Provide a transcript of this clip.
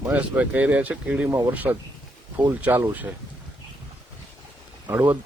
મહેશભાઈ કહી રહ્યા છે કીડીમાં વરસાદ ફૂલ ચાલુ છે. હળવદ.